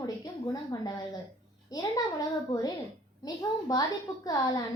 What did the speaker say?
முடிக்கும் குணம் கொண்டவர்கள். இரண்டாம் உலகப் போரில் மிகவும் பாதிப்புக்கு ஆளான.